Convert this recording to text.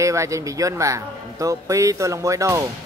បាទចេញពីយន្តបាទបន្ទុក2-1ដូ។